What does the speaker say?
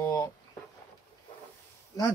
何？